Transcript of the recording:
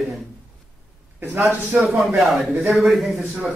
In. It's not just Silicon Valley, because everybody thinks that Silicon